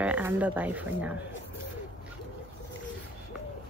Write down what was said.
And bye bye for now.